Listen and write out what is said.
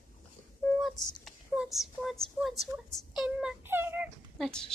What's in my hair? Let's